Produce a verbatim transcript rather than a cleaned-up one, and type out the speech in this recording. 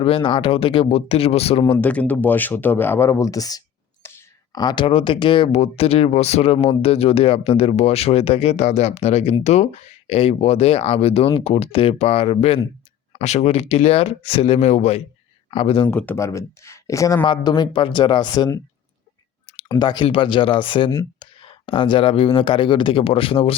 আঠারো থেকে বত্রিশ বছরের মধ্যে কিন্তু বয়স হতে হবে। আবারও বলতেছি, আঠারো থেকে বত্রিশ বছরের মধ্যে যদি আপনাদের বয়স হয়ে থাকে, তাহলে আপনারা কিন্তু এই পদে আবেদন করতে পারবেন। আশা করি ক্লিয়ার। ছেলে মেয়ে উভয় আবেদন করতে পারবেন। এখানে মাধ্যমিক পাস যারা আছেন, দাখিল পাস যারা আছেন, যারা বিভিন্ন কারিগরি থেকে পড়াশোনা করছেন।